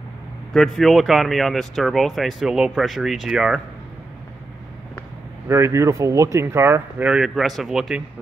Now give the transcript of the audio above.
Good fuel economy on this turbo thanks to a low pressure EGR. Very beautiful looking car, very aggressive looking.